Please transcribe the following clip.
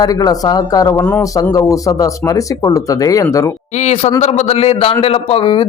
ಸಹಕಾರವನ್ನು ಸಂಘವು ಸದಾ ಸ್ಮರಿಸಿಕೊಳ್ಳುತ್ತದೆ ಎಂದರು. ಈ ಸಂದರ್ಭದಲ್ಲಿ ದಾಂಡೇಲಪ್ಪ ವಿವಿಧ.